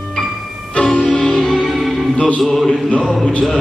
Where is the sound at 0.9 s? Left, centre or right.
Centre.